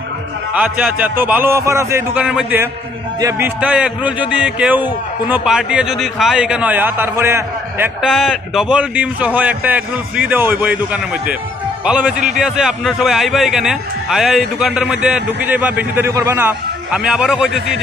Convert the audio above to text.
আচ্ছা আচ্ছা, তো ভালো অফার আছে এই দোকানের মধ্যে, যে 20টা এগরোল যদি কেউ কোনো পার্টি যদি খায় এখানে আয়া, তারপরে একটা ডবল ডিম সহ একটা egg roll free দেওয়া হইব এই দোকানের মধ্যে। ভালো ফেসিলিটি আছে, আপনারা সবাই আইবা এখানে, আয়া এই দোকানটার মধ্যে ঢুকি যাইবা, বেশি দেরি করবা না। আমি আবারও কইতেছি।